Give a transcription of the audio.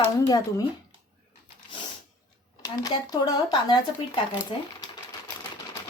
चाळून घ्या तुम्ही आणि त्यात थोडं तांदळाचं पीठ टाकायचं आहे.